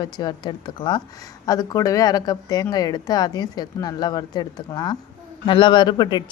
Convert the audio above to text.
வச்சு வறுத்து எடுத்துக்கலாம். அது கூடவே அரை கப் தேங்காய் எடுத்து அதையும் சேர்த்து நல்லா வறுத்து எடுத்துக்கலாம். நல்லா வறுபட்டுடுச்சு.